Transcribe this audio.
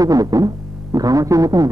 বলেছেন, ঘামাচির মতন।